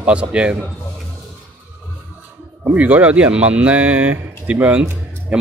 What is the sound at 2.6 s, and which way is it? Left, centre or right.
Speech, right.